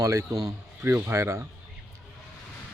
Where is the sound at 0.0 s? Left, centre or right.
Right.